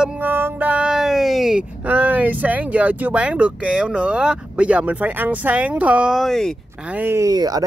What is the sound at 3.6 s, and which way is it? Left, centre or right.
Speech, right.